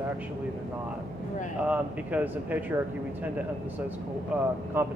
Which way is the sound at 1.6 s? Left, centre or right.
Centre.